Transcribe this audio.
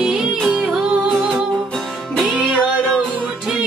हो। बिहान उठी।